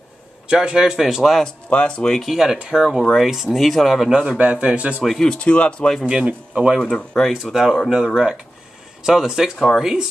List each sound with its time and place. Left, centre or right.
0.5 s speech: centre
1.7 s speech: left
2.1 s speech: centre
4.1 s speech: centre
4.4 s speech: right
5.2 s speech: centre
6.0 s speech: centre
6.8 s speech: centre
7.9 s speech: centre